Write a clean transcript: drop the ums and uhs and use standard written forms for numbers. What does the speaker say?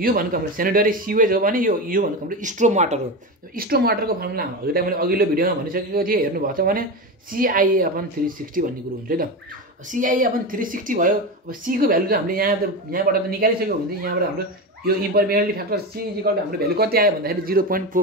यो भनेको हाम्रो sanitary sewage हो भने यो भनेको हाम्रो स्ट्रोम वाटर हो। स्ट्रोम वाटरको फर्मुला हजुरलाई मैले अघिल्लो भिडियोमा भनिसकेको थिएँ, हेर्नुभएको छ भने CIA upon 360 भन्ने कुरो हुन्छ है त। CIA upon 360 भयो। अब सीको भ्यालु त हामीले यहाँबाट त निकालिसक्यो भने यहाँबाट हाम्रो यो impermeability factor C is equal हाम्रो भ्यालु कति आयो भन्दाखेरि 0.4।